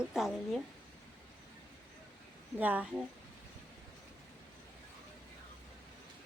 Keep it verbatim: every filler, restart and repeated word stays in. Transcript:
ઉતારી લ્યો. જા હે.